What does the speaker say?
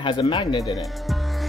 Has a magnet in it.